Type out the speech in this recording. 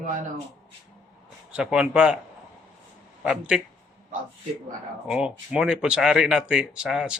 Ano, Sa kuan pa. Paabtik. Paabtik ba? Oh, mo ni pod sa ari nati sa.